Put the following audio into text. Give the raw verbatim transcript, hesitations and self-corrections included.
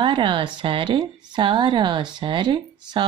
र sir, स र sir, स।